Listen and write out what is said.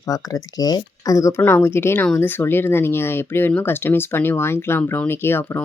பார்க்குறதுக்கே. அதுக்கப்புறம் நான் அவங்கக்கிட்டயே நான் வந்து சொல்லியிருந்தேன், நீங்கள் எப்படி வேணுமோ கஸ்டமைஸ் பண்ணி வாங்கிக்கலாம் ப்ரௌனிக்கு. அப்புறம்.